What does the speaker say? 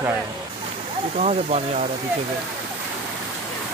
आए। ये कहाँ से पानी आ रहा है पीछे से?